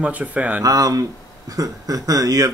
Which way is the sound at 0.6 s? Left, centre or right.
Right.